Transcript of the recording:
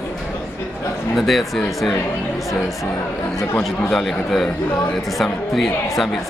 Надеяться закончить медали, это три самые.